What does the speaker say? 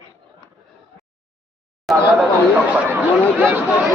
মনে হয়।